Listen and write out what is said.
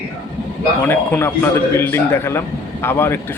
অনেকক্ষণ আপনাদের বিল্ডিং দেখালাম, আবার একটি।